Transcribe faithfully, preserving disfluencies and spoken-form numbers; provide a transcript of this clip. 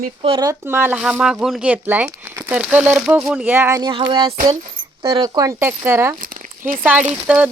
मी परत माल हा मागून घेतलाय, तर कलर बघून घ्या आणि हवे असेल तर कॉन्टॅक्ट करा. ही साडी तर.